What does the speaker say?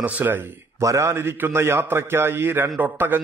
മനസ്സിലായി. വരാനിരിക്കുന്ന യാത്രയ്ക്കായി രണ്ടൊട്ടകങ്ങൾ.